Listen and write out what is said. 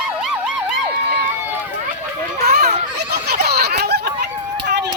ไม่ต้องกระโดด